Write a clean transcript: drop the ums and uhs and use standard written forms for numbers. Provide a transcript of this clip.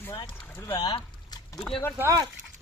Video করছ?